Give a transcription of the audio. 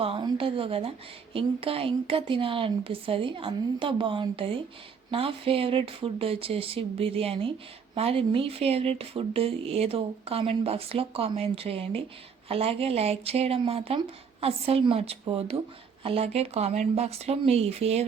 బాగుంటుందో కదా, ఇంకా ఇంకా తినాలనిపిస్తుంది, అంత బాగుంటుంది. నా ఫేవరెట్ ఫుడ్ వచ్చేసి బిర్యానీ. మరి మీ ఫేవరెట్ ఫుడ్ ఏదో కామెంట్ బాక్స్లో కామెంట్ చేయండి. అలాగే లైక్ చేయడం మాత్రం అస్సలు మర్చిపోవద్దు. అలాగే కామెంట్ బాక్స్లో మీ ఫేవరెట్.